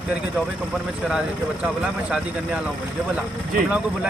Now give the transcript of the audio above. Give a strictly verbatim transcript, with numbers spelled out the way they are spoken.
करके job compromise करा देते। बच्चा बोला मैं शादी करने वाला हूँ बोल के बोला। हम लोगों को बुला।